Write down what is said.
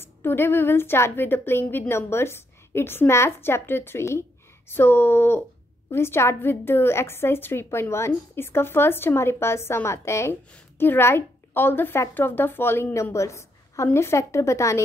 Today we will start with the playing with numbers. It's math chapter 3. So we start with the exercise 3.1. इसका first हमारे पास सम आता है कि write all the factor of the following numbers. हमने factor बताने।